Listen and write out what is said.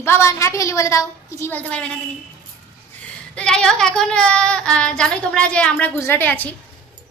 Baban, happy Holi বলে দাও। কিছুই বলতে পারবে না তুমি। তো যাই হোক, এখন জানোই তোমরা যে আমরা গুজরাটে আছি।